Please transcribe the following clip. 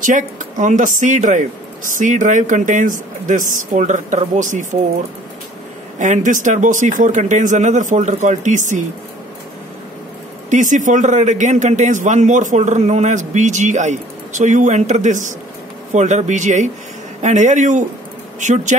Check on the C drive. C drive contains this folder Turbo C4, and this Turbo C4 contains another folder called TC. TC folder again contains one more folder known as BGI. So you enter this folder BGI, and here you should check.